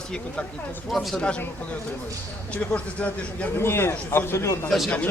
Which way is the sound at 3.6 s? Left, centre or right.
Left.